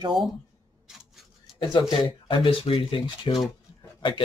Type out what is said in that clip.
It's okay. I misread things too. I get.